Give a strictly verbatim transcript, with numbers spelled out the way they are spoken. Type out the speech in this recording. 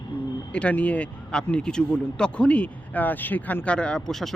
এটা নিয়ে আপনি কিছু বলুন। তখনই সেখানকার প্রশাসন।